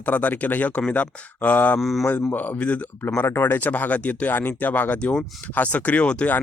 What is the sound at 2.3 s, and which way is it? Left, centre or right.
Speech, left.